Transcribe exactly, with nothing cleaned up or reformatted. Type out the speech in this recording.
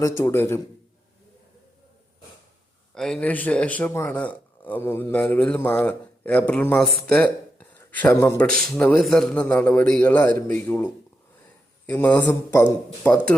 തുടരും. അതിന് ശേഷമാണ് നിലവിൽ മാ ഏപ്രിൽ മാസത്തെ ക്ഷേമ പെൻഷൻ വിതരണ നടപടികൾ ആരംഭിക്കുകയുള്ളൂ. ഈ മാസം പത്ത്.